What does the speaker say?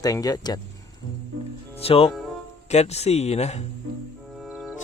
แต่งเยอะจัด โช้คแก๊สซี่นะ